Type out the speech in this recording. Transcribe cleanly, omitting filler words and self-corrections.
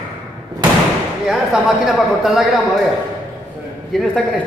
Vean esta máquina para cortar la grama, vea. Tiene esta.